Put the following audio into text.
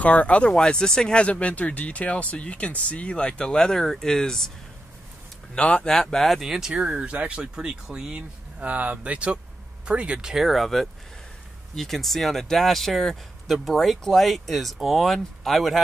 Car. Otherwise, this thing hasn't been through detail, so you can see like the leather is not that bad. The interior is actually pretty clean. They took pretty good care of it. You can see on the dash here, the brake light is on. I would have